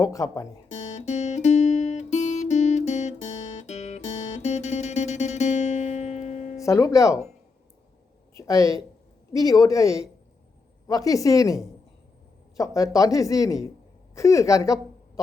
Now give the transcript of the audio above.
6ครับอันนี้ สรุปแล้ว ไอ้วิดีโอไอ้ วรรคที่4นี่ ตอนที่4นี่ คือกันกับ